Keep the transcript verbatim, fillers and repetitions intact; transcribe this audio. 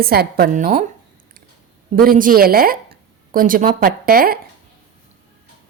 Add பண்ணணும். பிரிஞ்சி இலை, கொஞ்சமாக பட்டை.